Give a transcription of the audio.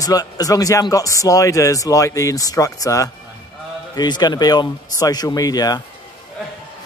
As long as you haven't got sliders like the instructor, who's going to be on social media.